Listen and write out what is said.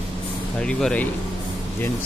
கழிவறை ஜென்ஸ்.